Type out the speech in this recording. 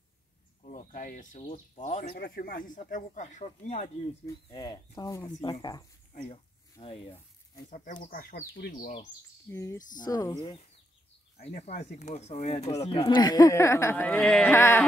Colocar esse outro pau, né? Só filmar assim, só pega o caixote linhadinho assim. É. Então vamos pra cá. Aí, ó. Aí, ó. Aí só pega o caixote por igual. Isso. Aí não faz assim como eu sou assim. Aê, aê.